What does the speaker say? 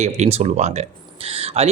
அப்படின்னு சொல்லுவாங்க.